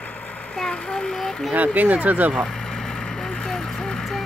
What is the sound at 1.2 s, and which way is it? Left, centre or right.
Speech, centre.